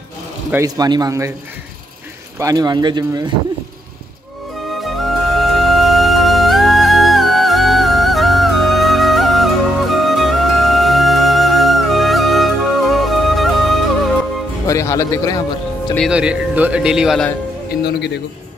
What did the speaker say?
Guys पानी मांग गए, पानी मांग गए जिम में। और ये हालत देख रहे हो यहाँ पर। चलो ये तो डेली वाला है, इन दोनों की देखो।